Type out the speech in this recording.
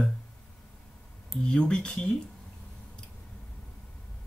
YubiKey.